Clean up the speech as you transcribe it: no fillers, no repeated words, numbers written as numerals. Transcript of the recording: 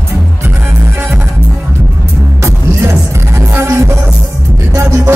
Yes, inna the bus, inna the bus.